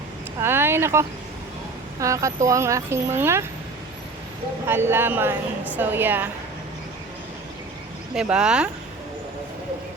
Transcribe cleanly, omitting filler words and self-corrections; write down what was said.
Ay, nako. Nakakatuwa ang aking mga halaman. So, yeah. 'Diba?